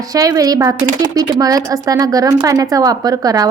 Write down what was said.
अशा वेळी भाकरीचे पीठ मळत असताना गरम पाण्याचा वापर करावा.